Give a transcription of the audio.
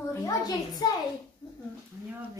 Oggi è il 6. Andiamo a